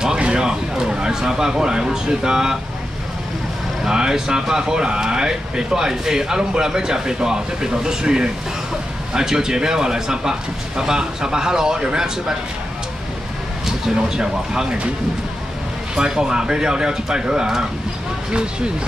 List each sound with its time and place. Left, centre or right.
0.2 s speech: right
3.8 s speech: centre
13.7 s speech: centre
16.0 s speech: centre